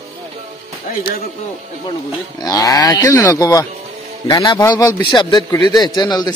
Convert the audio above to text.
Ei, etia tak to ekbar nokobi. Kile nokoba? Gana bhal bhal bishi update kuri de channel te.